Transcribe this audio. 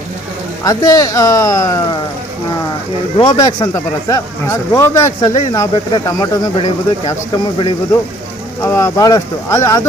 ಅದೇ grow bags ಅಂತ ಬರುತ್ತೆ. ಆ ಗ್ರೋ ಬ್ಯಾಗ್ಸಲ್ಲಿ ನಾವು ಬೇಕಾದ್ರೆ ಟೊಮೊಟೊನೂ ಬೆಳಿಬೋದು, ಕ್ಯಾಪ್ಸಿಕಮ್ಮು ಬೆಳಿಬೋದು, ಭಾಳಷ್ಟು ಅದು.